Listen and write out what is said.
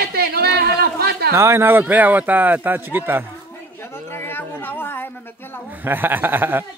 No me dejas las patas. No, no golpea, vos está chiquita. Yo no tragué agua una hoja, se me metió en la boca.